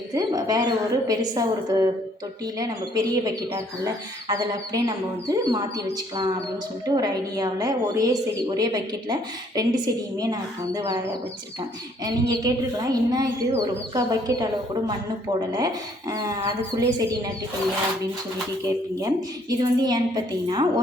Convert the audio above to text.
வேறு ஒரு பெருசாக ஒரு தொட்டியில் நம்ம பெரிய பக்கெட்டாக இருக்கும்ல, அதில் அப்படியே நம்ம வந்து மாற்றி வச்சுக்கலாம் அப்படின்னு சொல்லிட்டு ஒரு ஐடியாவில் ஒரே செடி ஒரே பக்கெட்டில் ரெண்டு செடியுமே நான் இப்போ வந்து வச்சுருக்கேன். நீங்கள் கேட்டிருக்கலாம், என்ன இது ஒரு முக்கால் பக்கெட் அளவு கூட மண் போடலை, அதுக்குள்ளேயே செடி நட்டுட்டீங்க அப்படின்னு சொல்லிட்டு கேட்பீங்க. இது வந்து ஏன்னு பார்த்தீங்கன்னா,